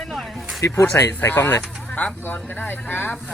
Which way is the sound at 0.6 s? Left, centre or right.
Left.